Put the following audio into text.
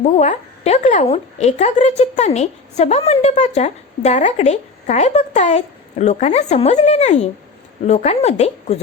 बुवा टक लावून एकाग्रचित्ताने सभामंडपाच्या दाराकडे काय बघतायत लोकांना समजले नाही. लोकांमध्ये.